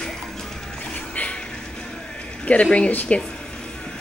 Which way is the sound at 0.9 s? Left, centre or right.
Left.